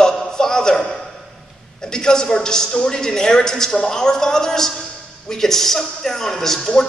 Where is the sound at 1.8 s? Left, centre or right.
Centre.